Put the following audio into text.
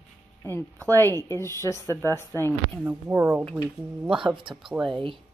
And play is just the best thing in the world. We love to play.